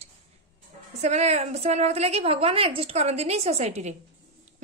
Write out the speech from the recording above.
ସେମାନେ ଭାବୁଥିଲେ କି ଭଗବାନ ଏକ୍ଜିଷ୍ଟ କରନ୍ତିନି ସୋସାଇଟିରେ।